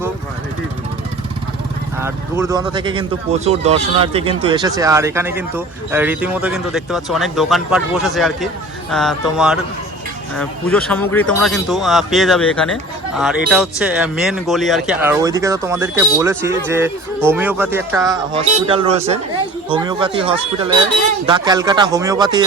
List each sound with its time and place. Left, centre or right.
2.0 s speech: centre